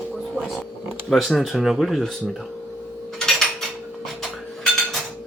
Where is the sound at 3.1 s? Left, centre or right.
Centre.